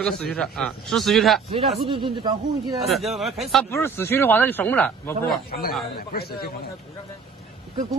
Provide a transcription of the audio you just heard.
这个四驱车啊，是四驱车。四驱车后头装红起来。它不是四驱的话，它就上不来。不上不来，不是四驱车。跟。